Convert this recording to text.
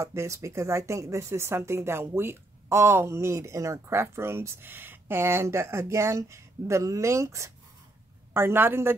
This because I think this is something that we all need in our craft rooms. And again, the links are not in the